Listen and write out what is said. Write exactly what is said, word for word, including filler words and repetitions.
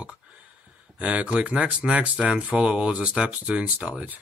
Uh, click next, next, and follow all the steps to install it.